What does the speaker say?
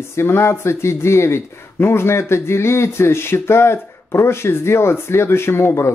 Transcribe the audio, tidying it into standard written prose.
17,9. Нужно это делить, считать. Проще сделать следующим образом.